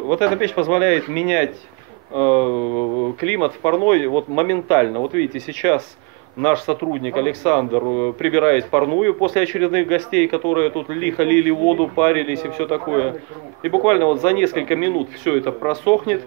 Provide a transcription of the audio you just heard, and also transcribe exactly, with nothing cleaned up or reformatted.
Вот эта печь позволяет менять э, климат в парной вот моментально. Вот видите, сейчас наш сотрудник Александр прибирает парную после очередных гостей, которые тут лихо лили воду, парились и все такое. И буквально вот за несколько минут все это просохнет.